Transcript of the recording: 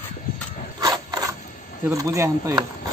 त्यो त बुझ्या नि त यो।